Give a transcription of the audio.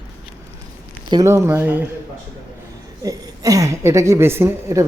এগুলো এটা কি বেসিন? এটা।